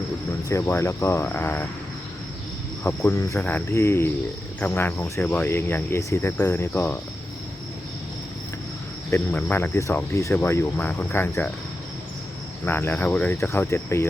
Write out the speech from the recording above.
อุดหนุนเสี่ยบอยแล้วก็ ขอบคุณสถานที่ทำงานของเสี่ยบอยเองอย่าง AC Tractor นี่ก็ เป็นเหมือนบ้านหลังที่2ที่เสี่ยบอยอยู่มาค่อนข้างจะ นานแล้วครับตอนนี้จะเข้า7 ปี